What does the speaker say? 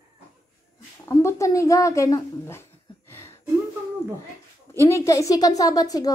Ambot na niga kay nang Ano pa mo ba? Ini kay sikan sabat siguro.